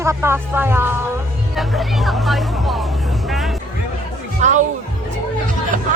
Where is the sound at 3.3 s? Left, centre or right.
Centre.